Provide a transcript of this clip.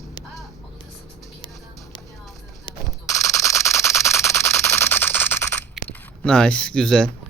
Aa, onu da sırtındaki yaradan abone aldığında buldum. Nice, güzel.